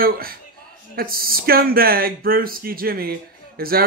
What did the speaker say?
That scumbag Broski Jimmy is out.